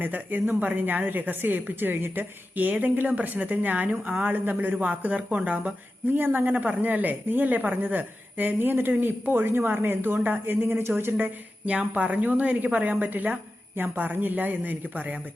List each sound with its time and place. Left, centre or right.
0.0 s a woman's voice: right
6.1 s a woman's voice: right
11.6 s a woman's voice: right